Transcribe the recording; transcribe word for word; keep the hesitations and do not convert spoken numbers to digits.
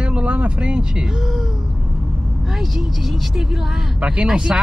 Lá na frente. Ai, gente, a gente esteve lá. Pra quem não A gente